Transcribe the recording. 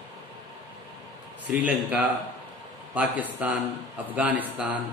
Sri Lanka, Pakistan, Afghanistan.